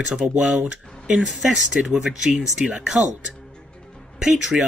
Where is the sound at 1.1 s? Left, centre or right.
Centre.